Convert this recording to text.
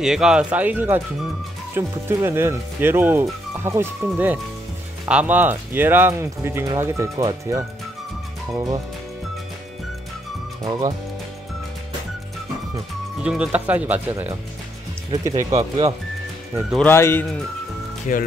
얘가 사이즈가 좀 붙으면은 얘로 하고 싶은데 아마 얘랑 breeding을 하게 될 것 같아요. 봐봐봐. 봐봐봐. 이 정도는 딱 사이즈 맞잖아요. 이렇게 될 것 같고요. 네, 노라인 계열.